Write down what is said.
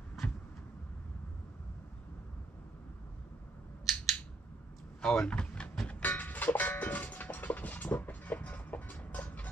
Hauen.